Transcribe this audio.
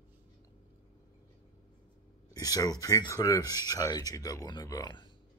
ისევ ფიქრებს ჩაეჭიდა გონება.